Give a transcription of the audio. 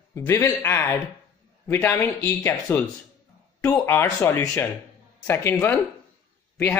We will add vitamin E capsules to our solution. Second one, we have